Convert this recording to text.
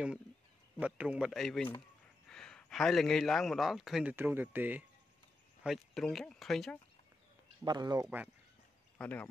ខ្ញុំបិទទ្រុងបិទអីវិញហើយល្ងាចឡើងមកដល់ឃើញតែទ្រុងទៅទេហើយទ្រុងចឹងឃើញចឹងបាត់រលោកបាទអត់ដឹង។